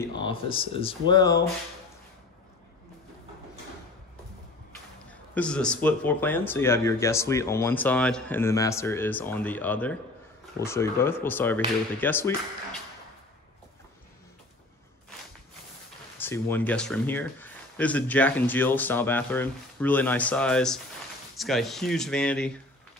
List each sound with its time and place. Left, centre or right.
0.0 s speech: centre
5.3 s speech: centre
16.2 s speech: centre